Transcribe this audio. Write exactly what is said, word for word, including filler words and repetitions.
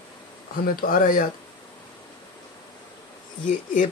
हमें तो आ रहा है याद। ये ए।